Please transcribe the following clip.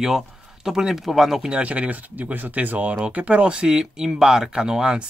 Topolino e Pippo vanno quindi alla ricerca di questo tesoro, che però si imbarcano, anzi.